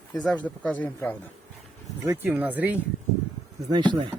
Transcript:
І завжди показуємо правду. Злетів на зрій, знайшли.